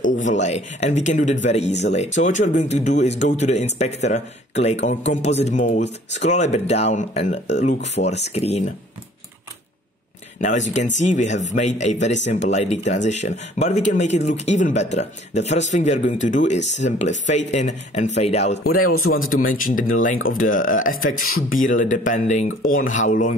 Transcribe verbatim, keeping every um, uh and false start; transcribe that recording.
Overlay, and we can do that very easily. So what you're going to do is go to the inspector, click on composite mode, scroll a bit down and look for screen. Now, as you can see, we have made a very simple light leak transition, but we can make it look even better. The first thing we are going to do is simply fade in and fade out. What I also wanted to mention that the length of the uh, effect should be really depending on how long